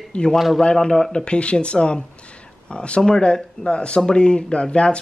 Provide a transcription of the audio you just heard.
You want to write on the patient's somewhere that somebody, the advanced